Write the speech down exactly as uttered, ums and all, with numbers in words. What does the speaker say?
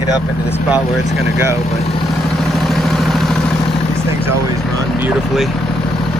Get up into the spot where it's gonna go, but these things always run beautifully.